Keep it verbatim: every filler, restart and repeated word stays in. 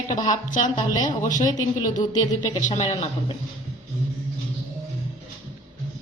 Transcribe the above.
একটা ভাব চান তাহলে অবশ্যই তিন কিলো দুধ দিয়ে দুই প্যাকেট সেমাই রান্না করবেন।